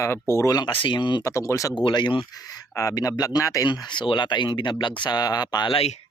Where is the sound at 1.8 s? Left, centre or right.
Left.